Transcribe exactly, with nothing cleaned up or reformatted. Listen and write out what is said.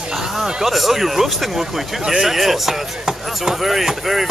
Ah, got it. Oh, you're roasting locally too. That's Yeah, yeah. excellent. So it's, it's all very, very.